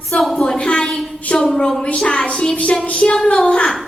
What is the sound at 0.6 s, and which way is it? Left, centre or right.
Speech, left.